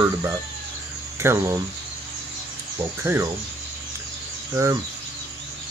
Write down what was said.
About Kanlaon Volcano.